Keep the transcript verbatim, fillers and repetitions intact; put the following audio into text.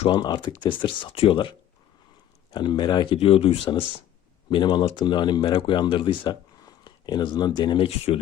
Şu an artık tester satıyorlar. Yani merak ediyorduysanız, benim anlattığımda hani merak uyandırdıysa, en azından denemek.